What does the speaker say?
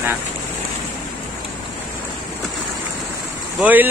Na. Boy.